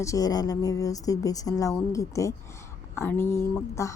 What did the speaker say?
चेहऱ्याला मी व्यवस्थित बेसन लावून घेते आणि मग 10.